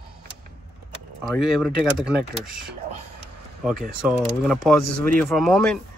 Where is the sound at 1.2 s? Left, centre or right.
Centre.